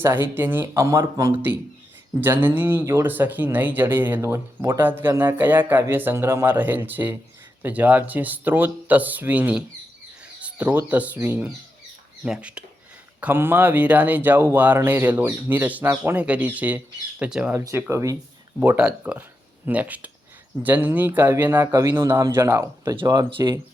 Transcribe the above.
સાહિત્યની અમર પંક્તિ "જનનીની જોડ સખી નહીં જડે રે લોલ" બોટાદકરના કયા કાવ્ય સંગ્રહમાં રહેલ છે? તો જવાબ છે સ્ત્રોતસ્વિની. સ્ત્રોતસ્વિની. નેક્સ્ટ, ખમ્મા વીરાને જાઉં વારણે રે લોલની રચના કોણે કરી છે? તો જવાબ છે કવિ બોટાદકર. નેક્સ્ટ, જનની કાવ્યના કવિનું નામ જણાવો. તો જવાબ છે